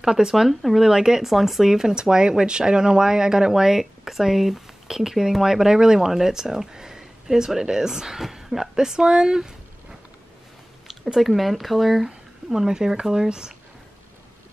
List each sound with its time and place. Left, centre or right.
0.0 s speech: right
0.5 s speech: centre
0.8 s speech: centre
1.2 s speech: centre
2.0 s speech: right
11.1 s speech: centre; by 13.6 s right